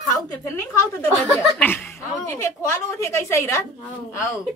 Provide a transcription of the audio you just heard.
खाओ ते फिर नहीं खाओ तो दरवाजा। आओ, जिते खुआ लो उते कैसे ही रहा। आओ।